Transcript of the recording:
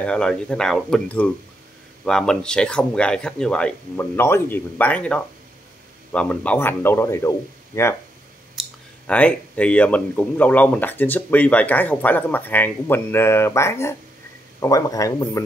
Hay là như thế nào bình thường, và mình sẽ không gài khách như vậy. Mình nói cái gì mình bán cái đó và mình bảo hành đâu đó đầy đủ nha. Đấy, thì mình cũng lâu lâu mình đặt trên Shopee vài cái, không phải là cái mặt hàng của mình bán á, không phải mặt hàng của mình.